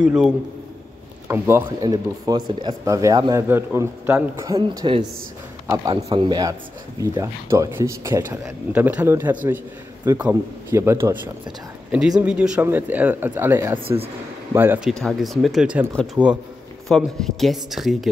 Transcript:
Kühlung am Wochenende, bevor es dann erstmal wärmer wird, und dann könnte es ab Anfang März wieder deutlich kälter werden. Und damit hallo und herzlich willkommen hier bei Deutschlandwetter. In diesem Video schauen wir jetzt als allererstes mal auf die Tagesmitteltemperatur vom gestrigen.